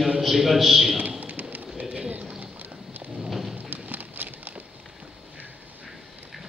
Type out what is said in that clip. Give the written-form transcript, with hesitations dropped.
Žiganšina.